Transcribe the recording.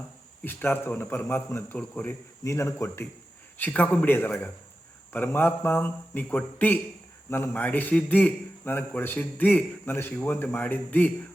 ಇಷ್ಟಾರ್ಥವನ್ನು ಪರಮಾತ್ಮನ ತೋಡ್ಕೋರಿ. ನೀ ನನಗೆ ಕೊಟ್ಟು ಸಿಕ್ಕಾಕೊಂಬಿಡಿ ಅದರಾಗ. ಪರಮಾತ್ಮ ನೀ ಕೊಟ್ಟು ನನಗೆ ಮಾಡಿಸಿದ್ದಿ, ನನಗೆ ಕೊಡಿಸಿದ್ದಿ, ನನಗೆ ಸಿಗುವಂತೆ ಮಾಡಿದ್ದಿ.